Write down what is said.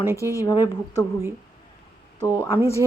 অনেকেই এইভাবে ভুক্তভোগী। তো আমি যে